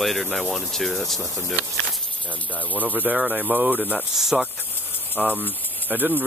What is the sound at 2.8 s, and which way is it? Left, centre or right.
Speech, right.